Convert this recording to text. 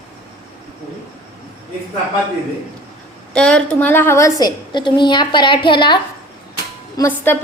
एक चपाती दे. तर तुम्हाला हवं असेल तर तुम्ही ह्या पराठ्याला मस्त.